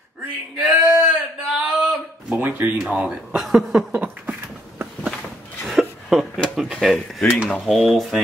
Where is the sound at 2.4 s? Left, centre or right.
Right.